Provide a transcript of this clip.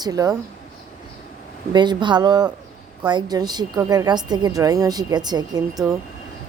ছিল। বেশ ভালো কয়েকজন শিক্ষকের কাছ থেকে ড্রয়িংও শিখেছে, কিন্তু।